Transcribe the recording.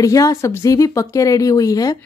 बढ़िया सब्जी भी पक्के रेडी हुई है।